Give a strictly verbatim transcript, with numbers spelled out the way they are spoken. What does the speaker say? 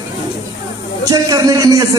Check करने की नीयत से।